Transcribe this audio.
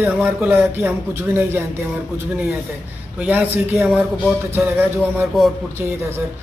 हमारे को लगा कि हम कुछ भी नहीं जानते, हमारे कुछ भी नहीं आता है, तो यहाँ सीखे हमारे को बहुत अच्छा लगा। जो हमारे को आउटपुट चाहिए था सर।